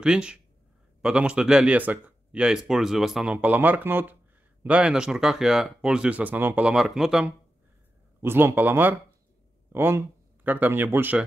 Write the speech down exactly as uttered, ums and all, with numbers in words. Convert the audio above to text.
Клинч, потому что для лесок я использую в основном Palomar knot. Да, и на шнурках я пользуюсь в основном Palomar knot ом, узлом Паломар. Он как-то мне больше.